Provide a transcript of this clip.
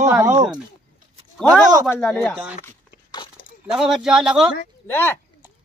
हाँ। कौन है वो बल्ला ले आ। लगो भज्जा, लगो। ले।